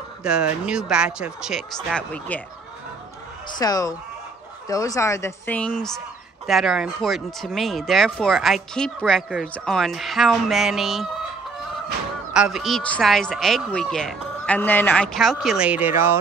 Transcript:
the new batch of chicks that we get. So those are the things that are important to me. Therefore, I keep records on how many of each size egg we get. And then I calculate it all.